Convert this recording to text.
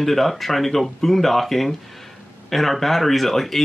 Ended up trying to go boondocking, and our battery's at like